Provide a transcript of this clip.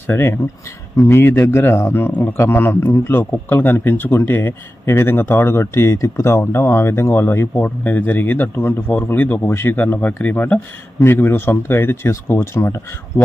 సరే మీ దగ్గర ఒక మనం ఇంట్లో కుక్కలు కానీ పెంచుకుంటే ఏ విధంగా తాడు కట్టి తిప్పుతూ ఉంటాం, ఆ విధంగా వాళ్ళు అయిపోవడం అనేది జరిగేది. అటువంటి పవర్ఫుల్గా ఇది ఒక వశీకరణ ప్రక్రియ అన్నమాట. మీకు మీరు సొంతగా అయితే చేసుకోవచ్చు అనమాట.